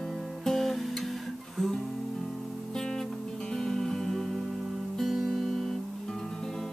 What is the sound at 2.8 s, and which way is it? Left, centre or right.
Music, centre.